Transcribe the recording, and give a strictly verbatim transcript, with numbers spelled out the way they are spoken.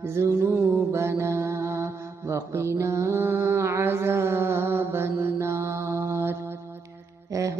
ज़ुनूबना वक़िना अज़ाबन्नार। ऐ।